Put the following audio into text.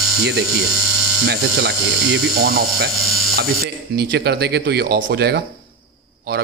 ये देखिए मैं ऐसे चला के, ये भी ऑन ऑफ का है। अब इसे नीचे कर देंगे तो ये ऑफ हो जाएगा। और।